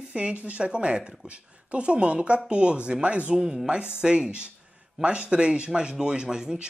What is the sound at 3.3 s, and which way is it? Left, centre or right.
Speech, centre.